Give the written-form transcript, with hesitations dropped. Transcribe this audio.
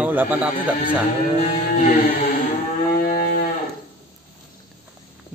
Mau 800 tidak bisa. Nggih.